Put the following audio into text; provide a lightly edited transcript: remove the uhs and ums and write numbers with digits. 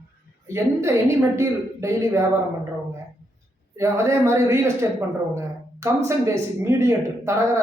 எந்த any material daily வியாபாரம் பண்ணுறவங்க, அதே மாதிரி ரியல் எஸ்டேட் பண்ணுறவங்க, கமிஷன் பேசிக் மீடியேட்டர், தரகராக.